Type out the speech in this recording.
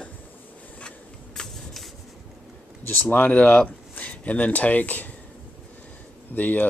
Just line it up and then take the